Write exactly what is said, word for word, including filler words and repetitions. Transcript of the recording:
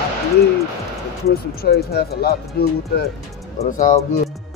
I believe the Prince of Trace has a lot to do with that, but it's all good.